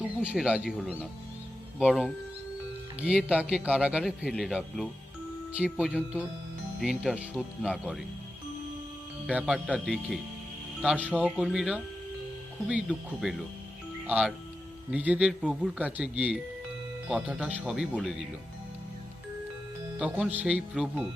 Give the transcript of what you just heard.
তবু সে রাজি হলো না, বরং গিয়ে তাকে কারাগারে ফেলে রাখলো যে পর্যন্ত ঋণটা শোধ না করে। ব্যাপারটা দেখে তার সহকর্মীরা খুবই দুঃখ পেল আর নিজেদের প্রভুর কাছে গিয়ে কথাটা সবই বলে দিল। তখন সেই প্রভু।